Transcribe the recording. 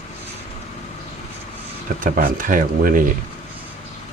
รัฐบาลไทยออกมื้อนี้